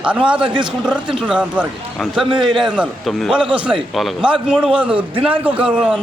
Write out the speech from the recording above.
అనువాత తీసుకుంటారు, తింటున్నారు అంతవరకు. 9,500 వాళ్ళకి వస్తున్నాయి. మాకు 300 దినానికి ఒక.